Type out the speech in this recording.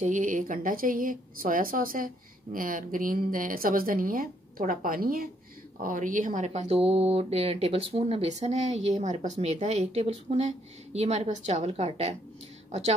चाहिए, एक अंडा चाहिए, सोया सॉस है, ग्रीन सब्ज़ धनिया है, थोड़ा पानी है, और ये हमारे पास 2 टेबलस्पून बेसन है, ये हमारे पास मैदा है 1 टेबलस्पून है, ये हमारे पास चावल का आटा है। और चावल।